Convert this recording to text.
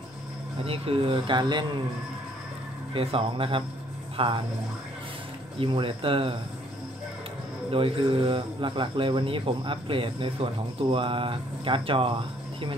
อันนี้คือการเล่น Play 2นะครับ ผ่าน Emulator โดยคือหลักๆเลยวันนี้ผมอัปเกรดในส่วนของตัวการ์ดจอที่มัน